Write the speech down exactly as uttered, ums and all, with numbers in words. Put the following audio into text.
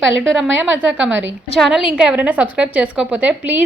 పల్లెటూరు అమ్మాయి మజాకా. మరి ఛానల్ ఇంకా ఎవరైనా సబ్స్క్రైబ్ చేసుకోకపోతే ప్లీజ్.